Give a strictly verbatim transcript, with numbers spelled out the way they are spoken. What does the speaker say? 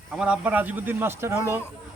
আমার আব্বা নাজিমুদ্দিন মাস্টার হলো।